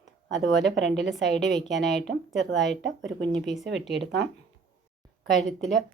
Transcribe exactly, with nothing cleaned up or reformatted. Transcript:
അതുപോലെ ഫ്രണ്ടിൽ സൈഡ് വയ്ക്കാനായിട്ടും ചെറുതായിട്ട് ഒരു കുഞ്ഞു പീസ് വെട്ടിയെടുക്കാം. കഴുത്തിൽ.